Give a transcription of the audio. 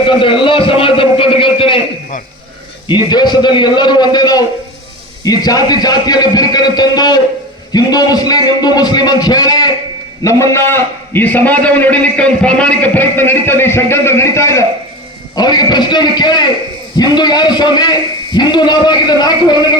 ಅಂತ ಎಲ್ಲಾ ಸಮಾಜದ ಮುಖಂಡರಿಗೆ ಹೇಳ್ತೇನೆ, ಈ ದೇಶದಲ್ಲಿ ಎಲ್ಲರೂ ಒಂದೇ. ನಾವು ಈ ಜಾತಿ ಜಾತಿಯಲ್ಲಿ ಬಿರುಕನ್ನು ತಂದು ಹಿಂದೂ ಮುಸ್ಲಿಂ, ಹಿಂದೂ ಮುಸ್ಲಿಂ ಅಂತ ಹೇಳಿ ನಮ್ಮನ್ನ ಈ ಸಮಾಜವನ್ನು ಒಡಿಲಿಕ್ಕೆ ಒಂದು ಪ್ರಾಮಾಣಿಕ ಪ್ರಯತ್ನ ನಡೀತಾ ಇದೆ, ಈ ಷಡ್ಯಂತ್ರ ನಡೀತಾ ಇದೆ. ಅವರಿಗೆ ಪ್ರಶ್ನೆಯನ್ನು ಕೇಳಿ, ಹಿಂದೂ ಯಾರು ಸ್ವಾಮಿ? ಹಿಂದೂ ನಾವಾಗಿದ್ದ ನಾಲ್ಕು ವರ್ಣಗಳು.